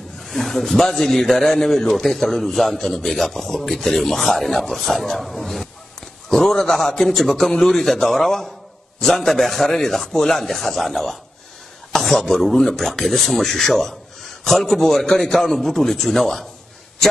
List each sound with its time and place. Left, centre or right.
0.2 s a man's voice: centre